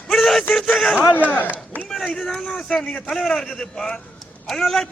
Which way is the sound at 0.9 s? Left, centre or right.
Left.